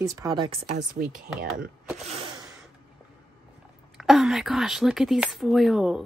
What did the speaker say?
These products as we can. Oh my gosh, look at these foils.